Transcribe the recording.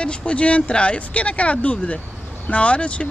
Eles podiam entrar. Eu fiquei naquela dúvida. Na hora eu tive